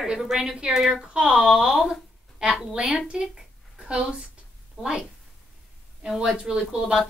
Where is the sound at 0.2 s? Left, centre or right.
Centre.